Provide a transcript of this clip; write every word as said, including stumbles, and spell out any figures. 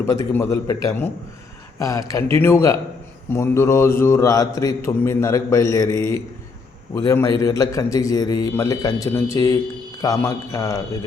తిరుపతికి మొదలు పెట్టాము. కంటిన్యూగా ముందు రోజు రాత్రి తొమ్మిదిన్నరకు బయలుదేరి ఉదయం ఐదు గంటలకు కంచికి చేరి, మళ్ళీ కంచి నుంచి కామా ఇది.